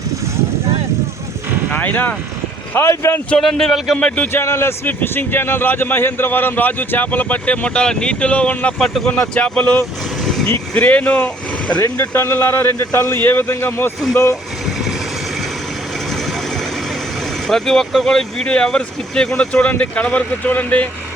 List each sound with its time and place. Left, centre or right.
1.7 s speech: left
2.7 s a man's voice: left
3.4 s a man's voice: centre
3.9 s speech: centre
11.8 s a man's voice: left
17.5 s speech: centre